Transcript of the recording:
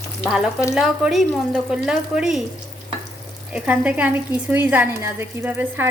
ভালো করলেও করি, মন্দ করলেও করি, এখান থেকে আমি কিছুই জানি না যে কিভাবে।